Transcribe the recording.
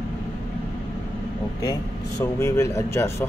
Okay, so we will adjust. So